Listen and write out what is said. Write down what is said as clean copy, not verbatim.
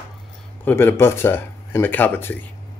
Put a bit of butter in the cavity.